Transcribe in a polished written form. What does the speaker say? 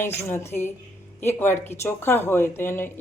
જ નથી. એક વાડકી ચોખા હોય તો એને.